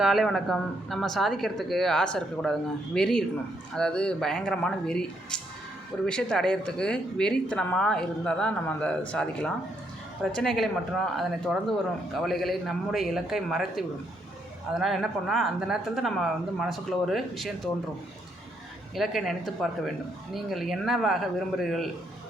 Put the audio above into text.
காலை வணக்கம். நம்ம சாதிக்கிறதுக்கு ஆசை இருக்கக்கூடாதுங்க, வெறி இருக்கணும். அதாவது பயங்கரமான வெறி. ஒரு விஷயத்தை அடையிறதுக்கு வெறித்தனமாக இருந்தால் தான் நம்ம அந்த சாதிக்கலாம். பிரச்சனைகளை மற்றும் அதனை தொடர்ந்து வரும் கவலைகளை நம்முடைய இலக்கை மறைத்து விடும். அதனால் என்ன பண்ணால், அந்த நேரத்தில் தான் நம்ம வந்து மனசுக்குள்ளே ஒரு விஷயம் தோன்றும். இலக்கை நினைத்து பார்க்க வேண்டும். நீங்கள் என்னவாக விரும்புகிறீர்கள்?